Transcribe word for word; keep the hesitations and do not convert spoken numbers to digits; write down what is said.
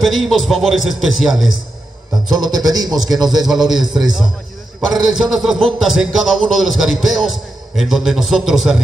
Pedimos favores especiales, tan solo te pedimos que nos des valor y destreza para realizar nuestras montas en cada uno de los jaripeos en donde nosotros arribamos.